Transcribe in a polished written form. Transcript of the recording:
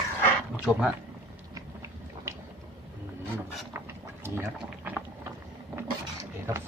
คุณผู้ชมฮะ นี่ครับ โอเคครับ